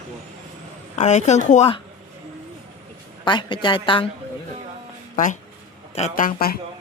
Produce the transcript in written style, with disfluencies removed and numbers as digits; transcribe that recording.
อะไรเครื่องครัว ไปจ่ายตังค์ ไป จ่ายตังค์ไป